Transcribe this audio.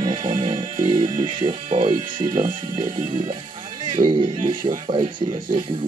Nou konnen e le chef par excellence, il est toujours là. Et le chef par excellence est toujours.